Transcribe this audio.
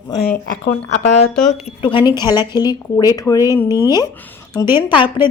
এখন আপাতত একটুখানি খেলাখেলি করে ঠরে নিয়ে দেন তারপরে।